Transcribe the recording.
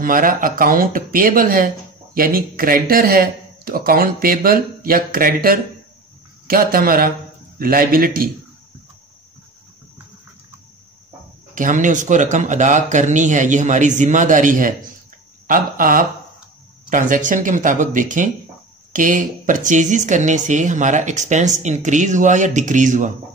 हमारा account payable है यानी क्रेडिटर है, तो अकाउंट पेबल या क्रेडिटर क्या होता है हमारा लायबिलिटी, कि हमने उसको रकम अदा करनी है, ये हमारी जिम्मेदारी है। अब आप ट्रांजैक्शन के मुताबिक देखें कि परचेजेस करने से हमारा एक्सपेंस इंक्रीज हुआ या डिक्रीज हुआ।